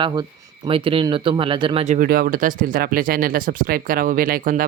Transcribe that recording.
आहोत. मैत्रिणींनो, तुम्हाला जर माझे व्हिडिओ आवडत असतील तर आपल्या चॅनलला सबस्क्राईब करा व बेल आयकॉन दाबा.